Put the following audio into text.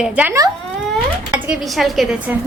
জানো? আজকে বিশাল কেঁদেছে।